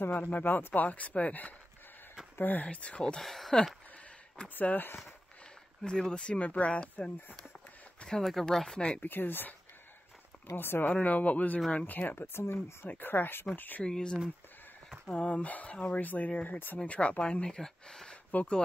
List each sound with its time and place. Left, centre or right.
0.4 s speech: left
2.7 s speech: left
3.2 s speech: centre
4.6 s speech: left
5.8 s speech: centre
8.2 s speech: centre
8.7 s speech: centre
9.0 s speech: left
11.0 s speech: left
13.8 s speech: centre
18.3 s speech: left